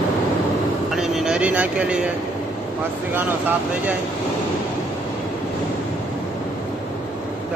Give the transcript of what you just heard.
પાણીની નરી નાખેલી છે, મસ્તિકાનો સાફ થઈ જાય.